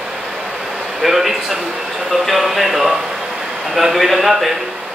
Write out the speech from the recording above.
Pero dito sa tutorial na ito, ang gagawin lang natin,